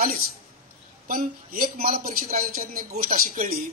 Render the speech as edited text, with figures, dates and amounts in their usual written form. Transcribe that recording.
आलीच. पण एक मला परीक्षित राजाच्या एक गोष्ट अशी कळली.